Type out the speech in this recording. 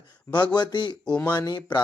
Bhagwati ઉમાની.